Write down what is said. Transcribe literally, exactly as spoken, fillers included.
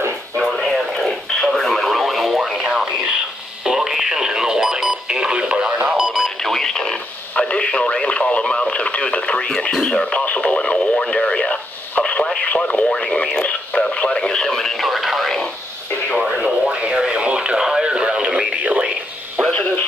Northampton, southern Monroe and Warren counties. Locations in the warning include but are not limited to Easton. Additional rainfall amounts of two to three inches are possible in the warned area. A flash flood warning means that flooding is imminent or occurring. If you are in the warning area, move to higher ground immediately. Residents